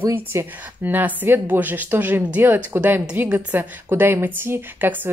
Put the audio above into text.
Выйти на свет Божий, что же им делать, куда им двигаться, куда им идти, как свою